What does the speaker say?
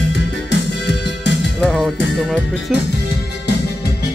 Daar haal ik het nog maar pizza.